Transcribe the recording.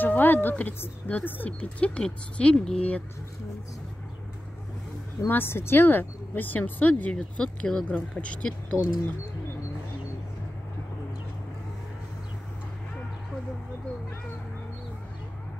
Доживают до 25-30 лет. И масса тела 800-900 килограмм, почти тонна.